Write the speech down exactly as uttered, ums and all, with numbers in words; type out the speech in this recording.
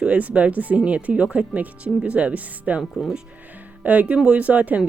Şu ezberci zihniyeti yok etmek için güzel bir sistem kurmuş. E, gün boyu zaten.